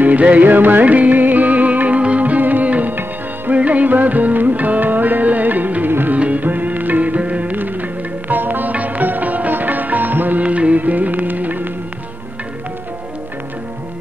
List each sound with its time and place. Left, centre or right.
0.0 s music: right
6.1 s music: right
7.5 s music: right